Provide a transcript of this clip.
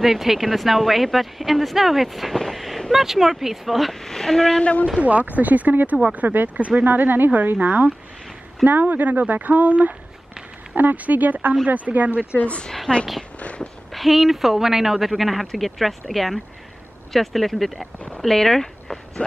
They've taken the snow away, but in the snow it's much more peaceful. And Miranda wants to walk, so she's gonna get to walk for a bit because we're not in any hurry now. Now we're gonna go back home and actually get undressed again, which is like painful when I know that we're gonna have to get dressed again just a little bit later. So.